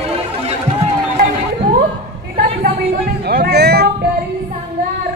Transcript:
Ibu, kita bisa mengikuti flash mob dari Sanggar.